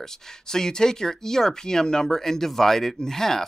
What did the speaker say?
So you take your ERPM number and divide it in half.